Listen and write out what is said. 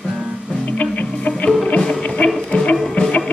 (no speech)